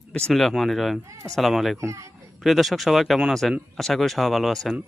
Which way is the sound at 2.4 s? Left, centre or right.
Centre.